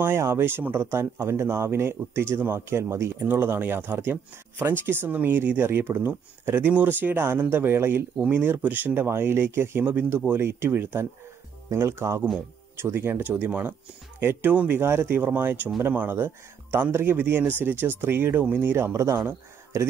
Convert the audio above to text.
ആവേശമുണർത്താൻ അവന്റെ നാവിനെ ഉത്തേജിതമാക്കിയാൽ മതി എന്നുള്ളതാണ് യാഥാർത്ഥ്യം. ഫ്രഞ്ച് കിസ് എന്നും ഈ രീതി അറിയപ്പെടുന്നു. രതിമൂർച്ചയുടെ ആനന്ദവേളയിൽ ഉമിനീർ പുരുഷന്റെ വായിലേക്ക് ഹിമബിന്ദു പോലെ ഇറ്റുവീഴ്ത്താൻ നിങ്ങൾക്കാകുമോ? ചോദിക്കേണ്ട ചോദ്യമാണ്. ഏറ്റവും വികാര തീവ്രമായ ചുംബനമാണത്. താന്ത്രിക വിധിയനുസരിച്ച് സ്ത്രീയുടെ ഉമിനീര് അമൃതാണ്.